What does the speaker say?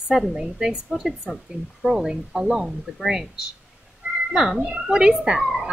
Suddenly they spotted something crawling along the branch. "Mum, what is that?"